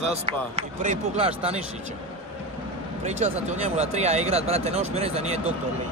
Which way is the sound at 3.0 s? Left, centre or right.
Centre.